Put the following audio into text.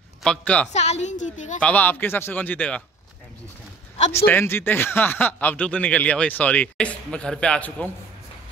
पक्का? सालीन जीतेगा। बाबा आपके हिसाब से कौन जीतेगा? स्टैन जीतेगा। अब तो निकल गया भाई, सॉरी। मैं घर पे आ चुका हूँ।